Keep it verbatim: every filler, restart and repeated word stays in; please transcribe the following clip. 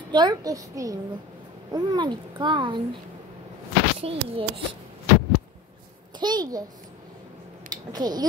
Start this thing. Oh my god. Jesus. Jesus. Okay, you.